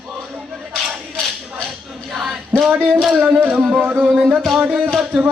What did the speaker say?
നാടി നല്ല നിറമ്പോടു നിന്റെ താടി തച്ചു.